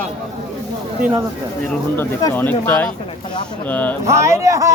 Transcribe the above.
3000 টাকা। এই রসুনটা দেখতে অনেকটাই ভালো।